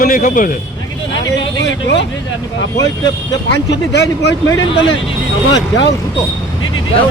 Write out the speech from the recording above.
મને ખબર છે. આ પોઈન્ટ તે 500 ની થાય પોઈન્ટ મળી ને તને. બસ જાવ છૂટો.